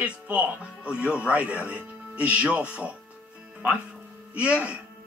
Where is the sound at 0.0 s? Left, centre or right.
Right.